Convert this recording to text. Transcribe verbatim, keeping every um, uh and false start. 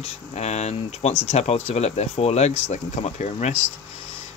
And once the tadpoles develop their four legs, they can come up here and rest.